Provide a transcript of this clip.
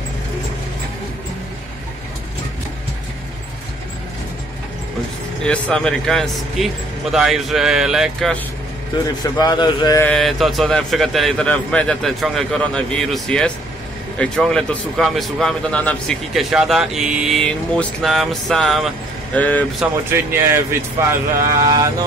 Jest amerykański bodajże lekarz, który przebadał, że to, co na przykład teraz w mediach ten ciągle koronawirus jest, jak ciągle to słuchamy, słuchamy, to na psychikę siada i mózg nam sam samoczynnie wytwarza, no.